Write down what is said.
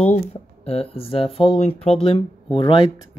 Solve the following problem و write.